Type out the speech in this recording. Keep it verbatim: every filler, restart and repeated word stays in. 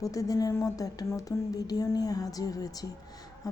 প্রতিদিনের মতো একটা নতুন ভিডিও নিয়ে হাজির হয়েছি।